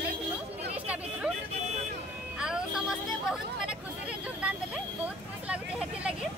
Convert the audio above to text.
ନେଇଥିଲୁ 30ଟା ଭିତରୁ। ଆଉ ସମସ୍ତେ ବହୁତ ମାନେ ଖୁସିରେ ଯୋଗଦାନ ଦେଲେ, ବହୁତ ଖୁସି ଲାଗୁଛେ ହେଥିର୍ ଲାଗି।